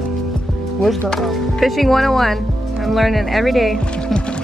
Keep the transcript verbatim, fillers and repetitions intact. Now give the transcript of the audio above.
Where's the... Uh... Fishing one oh one. I'm learning every day.